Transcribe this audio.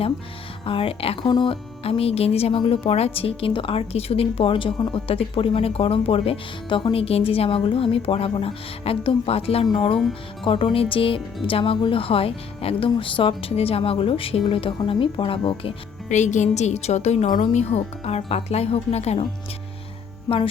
আর এখনও আমি এই গেঞ্জি জামাগুলো পরাচ্ছি, কিন্তু আর কিছুদিন পর যখন অত্যাধিক পরিমাণে গরম পড়বে তখন এই গেঞ্জি জামাগুলো আমি পরাবো না। একদম পাতলা নরম কটনের যে জামাগুলো হয়, একদম সফট যে জামাগুলো, সেগুলো তখন আমি পরাবো ওকে। আর এই গেঞ্জি যতই নরমই হোক আর পাতলাই হোক না কেন, মানুষ।